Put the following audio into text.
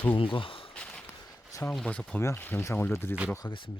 좋은 거 상황 봐서 보면 영상 올려드리도록 하겠습니다.